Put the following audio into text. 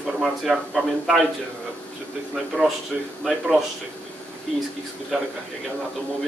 Informacja, pamiętajcie, że przy tych najprostszych tych chińskich skuterkach, jak ja na to mówię,